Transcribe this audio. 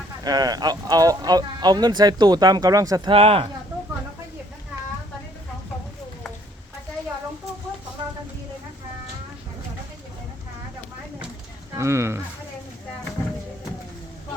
ເອົາເງິນໃສ່ຕູ້ຕາມກຳລັງສັດທາ. หยอดตู้ก่อนแล้วค่อยหยิบนะคะ ตอนนี้เป็นของสงฆ์อยู่ ปัจจัยหยอดลงตู้ปุ๊บของเราทันทีเลยนะคะ หยอดแล้วก็หยิบเลยนะคะ ดอกไม้หนึ่ง ผ้าแดงหนึ่งจาน